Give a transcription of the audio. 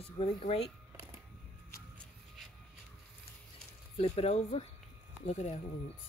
It's really great. Flip it over. Look at that roots.